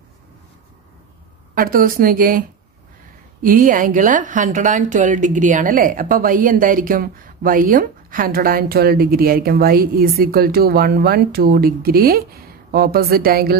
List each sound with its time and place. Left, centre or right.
1.5 s speech: right
3.4 s speech: right